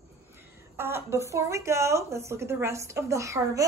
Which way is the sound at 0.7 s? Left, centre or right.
Centre.